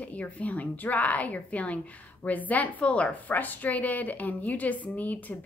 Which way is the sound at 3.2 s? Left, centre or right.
Left.